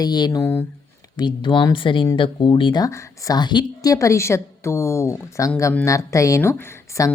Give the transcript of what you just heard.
ಏನು? ವಿದ್ವಾಂಸರಿಂದ ಕೂಡಿದ ಸಾಹಿತ್ಯ ಪರಿಷತ್ತು. ಸಂಗಮ್ನ ಅರ್ಥ ಏನು?